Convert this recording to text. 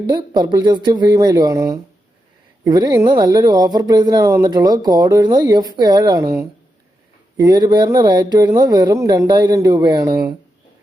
Purple chest ഫീമെയിലുമാണ്. ഇവർ ഇന്ന് നല്ലൊരു ഓഫർ പ്രൈസിനാണ് വന്നിട്ടുള്ളത്. കോഡ് വരുന്നത് F7 ആണ്. ഈ ഒരു പെയറിന് റേറ്റ് വരുന്നത് വെറും 2000 രൂപയാണ്.